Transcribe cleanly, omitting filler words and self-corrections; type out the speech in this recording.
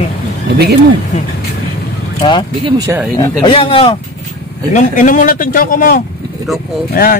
Bigyan mo. Ha? Bigyan mo siya. In-interview. Ayan, oh. Inom mo na itong choco mo. Choco. Ayan.